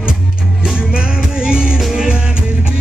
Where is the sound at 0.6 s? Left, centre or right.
Centre.